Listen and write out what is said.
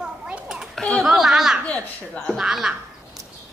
宝宝拉拉，吃拉拉。